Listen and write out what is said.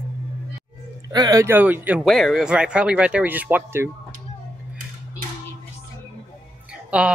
Where? Right, probably right there we just walked through.